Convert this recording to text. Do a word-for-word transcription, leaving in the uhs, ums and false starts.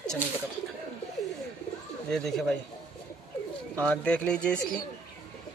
अच्छा नहीं पकड़। ये देखिए भाई, आँख देख लीजिए इसकी।